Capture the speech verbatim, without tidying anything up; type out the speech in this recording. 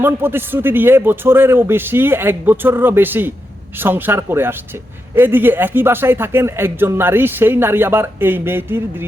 এমন প্রতিশ্রুতি দিয়ে বছরেরও বেশি, এক বছরেরও বেশি সংসার করে আসছে। এদিকে একই বাসায় থাকেন একজন নারী, সেই নারী আবার এই মেয়েটির।